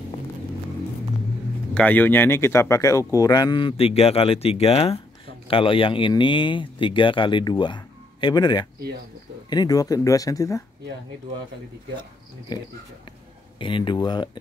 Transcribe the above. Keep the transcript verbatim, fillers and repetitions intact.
Kayunya ini kita pakai ukuran tiga kali tiga. Kalau yang ini tiga kali dua. Eh bener ya? Iya, betul. Ini dua, dua sentimeter ta? Iya, ini dua kali tiga, ini tiga tiga. Ini dua.